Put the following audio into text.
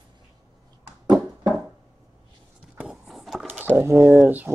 So here's